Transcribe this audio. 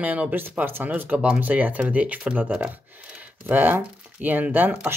O birisi parçanı öz qabağımıza gətirdik fırladaraq və yenidən.